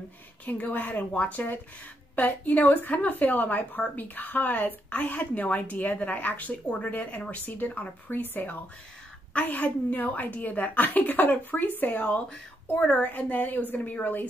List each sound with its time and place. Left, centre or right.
0.5 s a woman's voice: left